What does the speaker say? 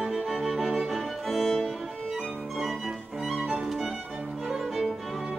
(no speech)